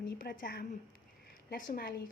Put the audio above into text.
นี้ประจำ และสุมาลี